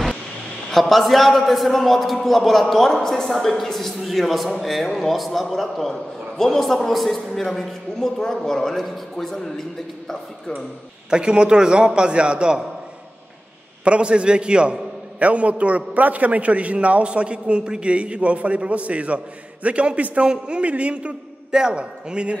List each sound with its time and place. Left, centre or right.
0.7 s a man's voice: centre
11.1 s a man's voice: centre
13.8 s a man's voice: right